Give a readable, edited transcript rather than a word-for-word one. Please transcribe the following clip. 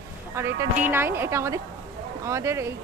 আর এটা D9, এটা আমাদের এই।